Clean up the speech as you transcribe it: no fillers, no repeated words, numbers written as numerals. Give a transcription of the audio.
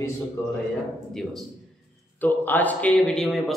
विश्व गौरैया दिवस। तो आज के वीडियो में बस।